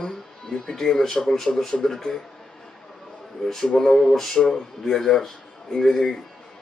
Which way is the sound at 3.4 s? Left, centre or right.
Centre.